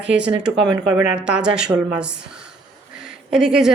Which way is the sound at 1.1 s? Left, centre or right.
Centre.